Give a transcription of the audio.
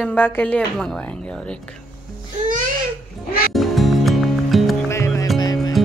Simba के लिए अब मंगवाएंगे और एक। Bye bye bye bye.